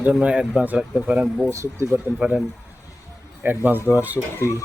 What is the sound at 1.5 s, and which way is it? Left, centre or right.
Speech, right.